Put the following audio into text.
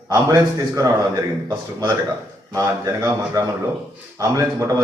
Ambulance తీసుకురావడం జరిగింది. First మొదటగా మా జనగామ గ్రామంలో అంబులెన్స్ మొట్టమొదటి.